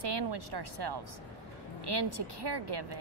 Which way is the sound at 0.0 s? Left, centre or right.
Right.